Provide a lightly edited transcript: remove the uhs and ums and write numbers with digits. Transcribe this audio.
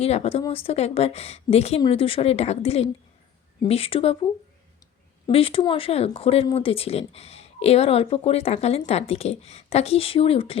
আপাদমস্তক একবার দেখে মৃদুস্বরে ডাক দিলেন, বিষ্টুবাবু। বিষ্টু মশাল ঘোরের মধ্যে ছিলেন। এবার অল্প করে তাকালেন তার দিকে, তাকিয়ে শিউরে উঠলেন।